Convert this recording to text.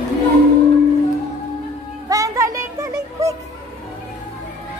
Van, darling, darling, quick!